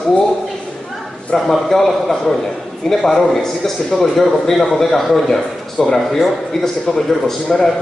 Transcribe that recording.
Ακούω πραγματικά όλα αυτά τα χρόνια. Είναι παρόμοιες. Είτε σκεφτώ τον Γιώργο πριν από 10 χρόνια στο γραφείο, είτε σκεφτώ τον Γιώργο σήμερα.